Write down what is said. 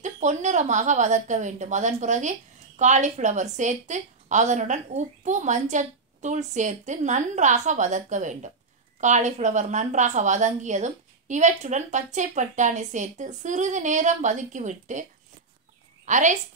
பொன்னிறமாக வதக்க வேண்டும். அதன் பிறகு காலிஃப்ளவர் சேர்த்து அதனுடன் உப்பு மஞ்சள் தூள் சேர்த்து நன்றாக வதக்க வேண்டும். காலிஃப்ளவர் நன்றாக வதங்கியதும் இவற்றுடன் பச்சை பட்டாணி சேர்த்து சிறிது நேரம் வதக்கிவிட்டு அரை